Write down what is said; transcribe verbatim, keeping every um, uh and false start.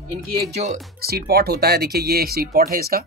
इनकी एक जो सीड पॉट होता है, देखिए ये एक सीड पॉट है इसका।